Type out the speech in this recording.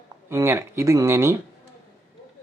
ഇങ്ങനെ, ഇതിങ്ങനെ.